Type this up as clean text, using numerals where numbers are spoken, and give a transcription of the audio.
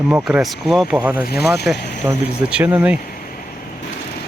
Мокре скло, погано знімати, автомобіль зачинений.